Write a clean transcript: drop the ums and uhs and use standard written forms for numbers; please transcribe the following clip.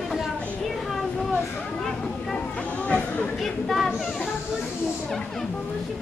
І ганос, і картоплю, і тата, і бабусю, і бабусю.